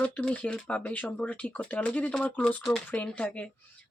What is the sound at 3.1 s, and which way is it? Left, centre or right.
Speech, left.